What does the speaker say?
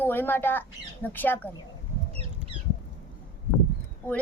હોળી માટે નકશા કર્યા.